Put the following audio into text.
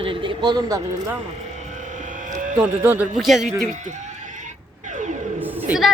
Kırıldı. Kolum da kırıldı ama. Dondur dondur. Bu kez bitti bitti. Sıra.